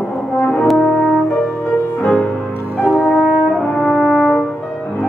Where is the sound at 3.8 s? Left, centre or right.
Centre.